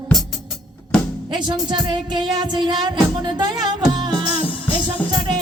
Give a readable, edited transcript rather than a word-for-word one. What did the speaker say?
এই সংসারে কে আছে আর এমন দয়াবান? এই সংসারে।